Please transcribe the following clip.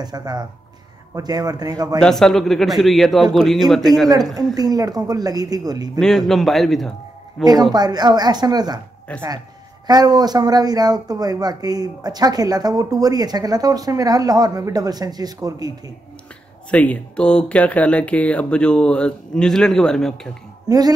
ऐसा था। और जयवर्धने का भाई 10 साल में क्रिकेट शुरू हुई है तो आप गोलियों की बातें कर रहे हैं। इन तीन लड़कों को लगी थी गोली। नहीं, एक अंपायर भी था वो, एक अंपायर एहसन रजा। खैर वो समरा वीरा तो भाई वाकई अच्छा खेला था, वो टूर ही अच्छा खेला था और उसने मेरा लाहौर में भी double century score की थी। सही है। तो क्या ख्याल है कि अब जो न्यूजीलैंड के बारे में आप क्या कहेंगे? न्यूजीलैंड।